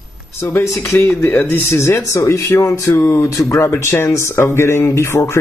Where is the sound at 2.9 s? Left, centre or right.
Left.